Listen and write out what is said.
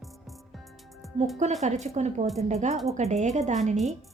ముక్కును కరుచుకొని పోతుండగా ఒక డేగ దానిని